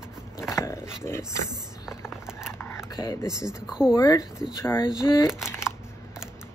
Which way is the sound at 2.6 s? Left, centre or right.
Centre.